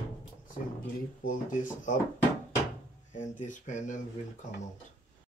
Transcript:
Simply pull this up and this panel will come out.